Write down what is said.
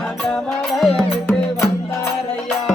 அந்த மலையை விட்டு வந்தாரையா.